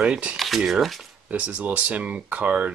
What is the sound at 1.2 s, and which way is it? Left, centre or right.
Speech, right.